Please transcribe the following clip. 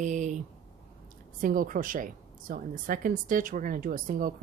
A single crochet. So in the second stitch, we're going to do a single